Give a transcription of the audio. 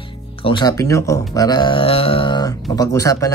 Kausapin nyo ko para mapag-usapan.